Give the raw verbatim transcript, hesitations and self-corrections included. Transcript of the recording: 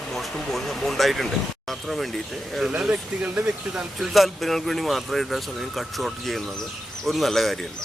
മോഷണം പോയ സംഭവം ഉണ്ടായിട്ടുണ്ട്. മാത്രം വേണ്ടിയിട്ട് ചില വ്യക്തികളുടെ വ്യക്തി ചില താല്പര്യങ്ങൾക്ക് വേണ്ടി മാത്രമായിട്ട് ആ സമയം കട്ട് ഷോർട്ട് ചെയ്യുന്നത് ഒരു നല്ല കാര്യമല്ല.